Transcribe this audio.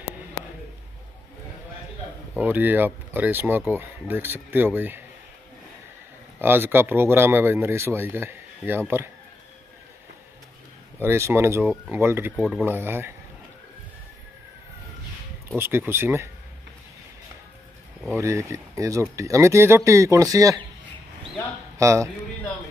और ये आप रेशमा को देख सकते हो भाई। आज का प्रोग्राम है भाई नरेश भाई का। यहाँ पर रेशमा ने जो वर्ल्ड रिकॉर्ड बनाया है उसकी खुशी में। और ये जोटी अमित, ये जोटी कौन सी है? हाँ।